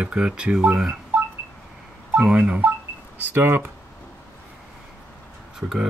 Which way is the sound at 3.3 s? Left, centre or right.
Right.